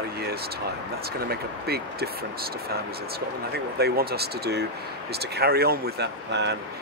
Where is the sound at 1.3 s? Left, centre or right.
Right.